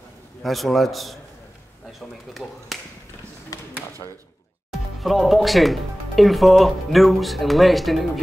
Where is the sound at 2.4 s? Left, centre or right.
Centre.